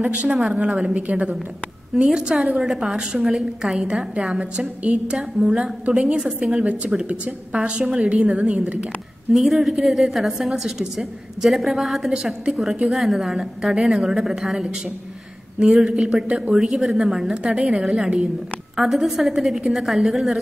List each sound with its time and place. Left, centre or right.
0.0 s a woman's voice: centre
2.0 s a woman's voice: centre
4.4 s a woman's voice: right
6.6 s a woman's voice: right
9.3 s a woman's voice: centre